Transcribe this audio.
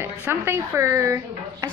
Something for a